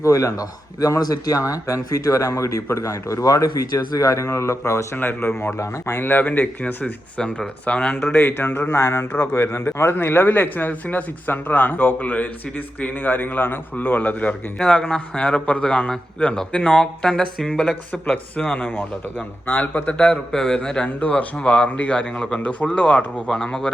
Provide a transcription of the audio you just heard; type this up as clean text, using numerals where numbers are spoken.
കോയിലുണ്ടോ? ഇത് നമ്മൾ സെറ്റ് ചെയ്യാണ്. 10 ഫീറ്റ് വരെ നമുക്ക് ഡീപ്പ് എടുക്കാൻ പറ്റും. ഒരുപാട് ഫീച്ചേഴ്സ് കാര്യങ്ങളുള്ള പ്രൊഫഷണൽ ആയിട്ടുള്ള ഒരു മോഡലാണ്. മൈൻ ലാബിന്റെ എക്സിനസ് 600, 700, 800, 900 ഒക്കെ വരുന്നുണ്ട്. നമ്മുടെ നിലവിൽ എക്സിനസിന്റെ 600 ആണ് സ്റ്റോക്കുള്ളത്. LCD screen കാര്യങ്ങളാണ് ഫുള്ള് വെള്ളത്തിൽ ഇറക്കി. ഇതാക്കണ നേരെ പുറത്ത് കാണുന്ന ഇത് കണ്ടോ? ഇത് നോക്ടന്റെ സിമ്പിളക്സ് പ്ലസ് എന്ന് പറഞ്ഞ മോഡൽ കേട്ടോ. ഇത് കണ്ടോ? 48,000 റുപ്യ വരുന്ന 2 വർഷം വാറണ്ടി കാര്യങ്ങളൊക്കെ ഉണ്ട്. Full water പ്രൂഫാണ്. നമുക്ക്.